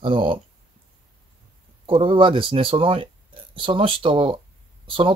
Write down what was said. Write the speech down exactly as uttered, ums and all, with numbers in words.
あの、これはですね、その、その人、その